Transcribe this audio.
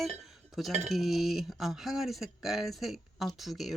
도자기 항아리 색깔 두 개.